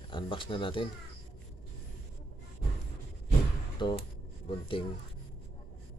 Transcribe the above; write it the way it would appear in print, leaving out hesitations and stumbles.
Unbox na natin. Ito, gunting.